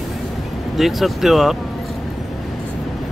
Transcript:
देख सकते हो आप।